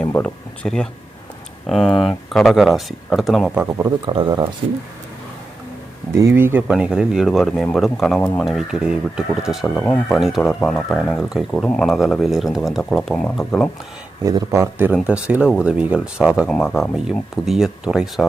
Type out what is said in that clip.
மேம்படும். சரியா? கடகராசி. அடுத்து நம்ம பார்க்க போகிறது கடகராசி. தெய்வீக பணிகளில் ஈடுபாடு மேம்படும். கணவன் மனைவிக்கு இடையே விட்டு கொடுத்து செல்லவும். பணி தொடர்பான பயணங்கள் கைகூடும். மனதளவில் இருந்து வந்த குழப்பமாகலும் எதிர்பார்த்திருந்த சில உதவிகள் சாதகமாக அமையும். புதிய துறை.